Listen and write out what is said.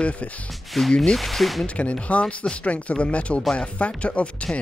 Surface. The unique treatment can enhance the strength of a metal by a factor of 10.